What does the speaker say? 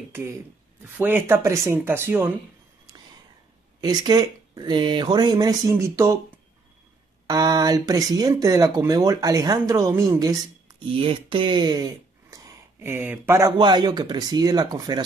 Que fue esta presentación es que Jorge Jiménez invitó al presidente de la Conmebol, Alejandro Domínguez, y este paraguayo que preside la Confederación.